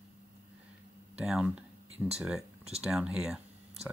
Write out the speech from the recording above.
down into it, just down here. So